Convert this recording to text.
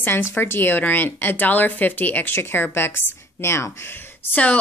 Cents for deodorant, $1.50 ExtraCare Bucks now. So